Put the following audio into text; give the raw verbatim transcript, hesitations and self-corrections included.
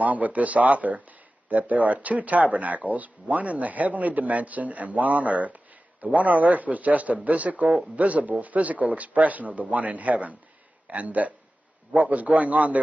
Along with this author, that there are two tabernacles, one in the heavenly dimension and one on earth. The one on earth was just a physical, visible, physical expression of the one in heaven, and that what was going on there.